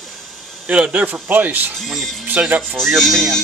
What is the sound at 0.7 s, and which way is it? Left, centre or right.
Speech, right.